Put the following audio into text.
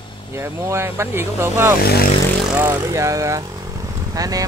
Về mua bánh gì cũng được phải không? Rồi bây giờ hai anh em.